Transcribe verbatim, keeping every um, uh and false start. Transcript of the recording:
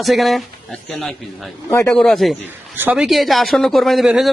আছে এখানে? আজকে নয় পিস ভাই। নয়টা গরু আছে। সবই কি এই যে আসন্ন কোরবানিতে বের হয়ে যাবে?